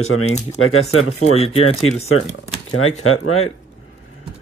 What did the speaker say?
I mean, like I said before, you're guaranteed a certain... Can I cut right?